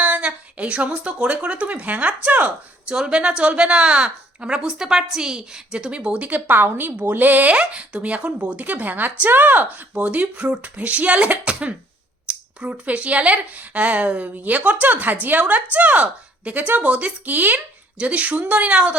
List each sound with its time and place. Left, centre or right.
0.0 s a woman's voice: right
2.9 s a woman's voice: centre